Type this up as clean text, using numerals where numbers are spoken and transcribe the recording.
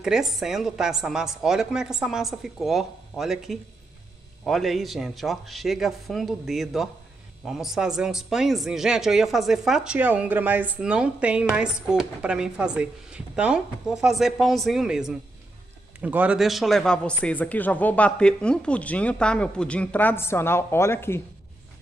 Crescendo, tá, essa massa. Olha como é que essa massa ficou, ó. Olha aqui. Olha aí, gente, ó. Chega fundo o dedo, ó. Vamos fazer uns pãezinhos. Gente, eu ia fazer fatia húngara, mas não tem mais coco pra mim fazer. Então, vou fazer pãozinho mesmo. Agora, deixa eu levar vocês aqui. Já vou bater um pudim, tá? Meu pudim tradicional. Olha aqui.